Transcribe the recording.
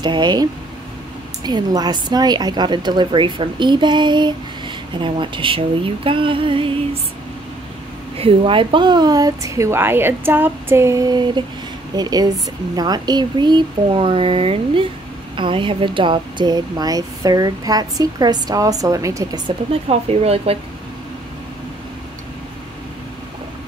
Day. And last night I got a delivery from eBay, and I want to show you guys who I bought, who I adopted. It is not a reborn. I have adopted my third Pat Seacrest doll, so let me take a sip of my coffee really quick.